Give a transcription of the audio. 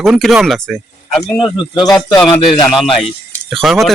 আগুন কিরকম লাগছে? আগুনের সূত্রপাত তো আমাদের জানা নাই। ক্ষয়ক্ষতি।